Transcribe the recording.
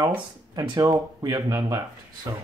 Until we have none left. So.